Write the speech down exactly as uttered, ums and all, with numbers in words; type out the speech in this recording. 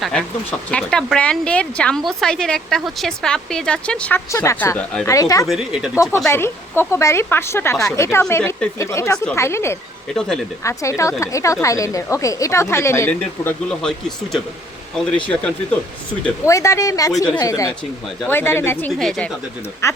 টাকা। একদম সাতশো টাকা। একটা ব্র্যান্ডের জাম্বো সাইজের একটা হচ্ছে স্ক্রাব পেয়ে যাচ্ছেন সাতশো টাকা। সাতশো টাকা। আর এটা আর এটা কোকোবেরি, এটা দিচ্ছি কোকোবেরি, কোকোবেরি পাঁচশো টাকা। পাঁচশো টাকা। শুধু এটাও মেবি একটাই flavor হয়, এটাও কি strawberry। থাইল্যান্ডের? এটাও থাইল্যান্ডের। আচ্ছা, এটাও এটাও থাইল্যান্ডের। ওকে, এটাও থাইল্যান্ডের। থাইল্যান্ডের প্রোডাক্টগুলো হয় কি সুইটেবল, আমাদের এশিয়া কান্ট্রি তো সুইটেবল, ওয়েদারে ম্যাচিং হয়ে যায়, ম্যাচিং হয়, যারা থাইল্যান্ডে ওয়েদারে ম্যাচিং হয়ে ঘুরতে গিয়েছেন যায়। তাদের জন্য।